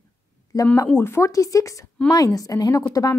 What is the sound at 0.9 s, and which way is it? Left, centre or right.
A woman's voice, left.